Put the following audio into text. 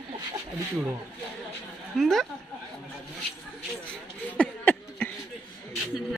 அடிச்சு விடுவோம். இந்த.